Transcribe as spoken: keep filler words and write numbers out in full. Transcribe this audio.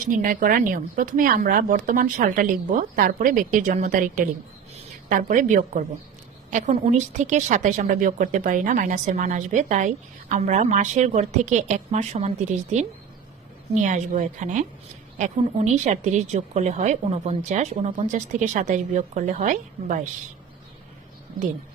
নির্ণয় করার নিয়ম। প্রথমে আমরা বর্তমান সালটা লিখব, তারপরে ব্যক্তির জন্ম তারিখটা লিখব, তারপরে বিয়োগ করব। এখন উনিশ থেকে সাতাইশ আমরা বিয়োগ করতে পারি না, মাইনাসের মান আসবে, তাই আমরা মাসের গড় থেকে এক মাস সমান তিরিশ দিন নিয়ে আসবো এখানে। এখন উনিশ আর তিরিশ যোগ করলে হয় উনপঞ্চাশ, উনপঞ্চাশ থেকে সাতাইশ বিয়োগ করলে হয় বাইশ দিন।